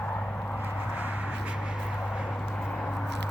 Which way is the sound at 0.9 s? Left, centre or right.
Right.